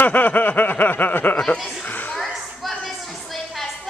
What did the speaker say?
My mistress barks, what Mistress Lake has.